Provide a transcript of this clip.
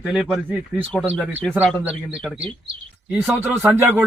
తెలియపరిచి తీసుకురావడం జరిగింది ఇక్కడికి. ఈ సంవత్సరం సంధ్యా గోల్డ్.